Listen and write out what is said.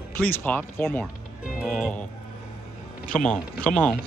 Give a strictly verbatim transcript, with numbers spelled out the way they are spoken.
Please pop. Four more. Oh. Come on. Come on.